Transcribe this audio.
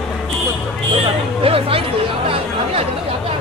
Side.